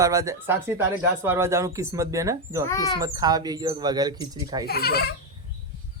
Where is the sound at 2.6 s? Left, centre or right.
Centre.